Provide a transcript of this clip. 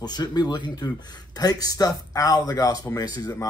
Shouldn't be looking to take stuff out of the gospel message that might